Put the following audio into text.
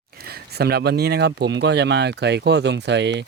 สำหรับวันนี้นะครับผมก็จะมาไขข้อสงสัย